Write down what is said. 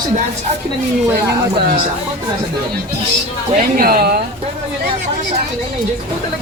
Antioxidants at pinaniniwala ang mabisa kontra sa diabetes. Sa inyo. Pero yun nga, para sa akin ay na-enjoy ko po talaga.